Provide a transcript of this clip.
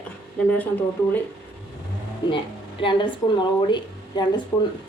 2 കഷ്ണം തോട്ടുപുളി, പിന്നെ 2.5 സ്പൂൺ മുളക് പൊടി, 2 സ്പൂൺ.